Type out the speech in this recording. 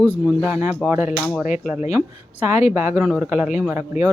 முந்தான பார்டர் எல்லாம் ஒரே கலர்லையும், சாரீ பேக்ரவுண்ட் ஒரு கலர்லையும் வரக்கூடிய.